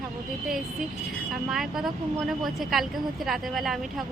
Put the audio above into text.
ঠাকুর দিতে এসেছি, আর মায়ের কথা খুব মনে পড়ছে। কালকে হচ্ছে রাতের বেলা আমি ঠাকুর।